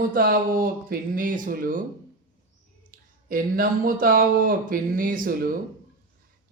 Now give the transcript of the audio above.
ఎన్నమ్ముతావో పిన్నీసులు, ఎన్నమ్ముతావో పిన్నీసులు.